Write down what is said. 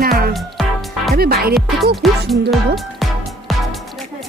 না, তবে বাইরের থেকেও খুব সুন্দর গো।